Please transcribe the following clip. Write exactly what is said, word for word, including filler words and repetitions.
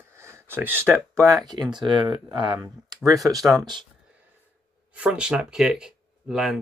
So step back into um, rear foot stance, front snap kick, land.